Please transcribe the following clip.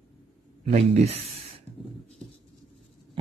like this.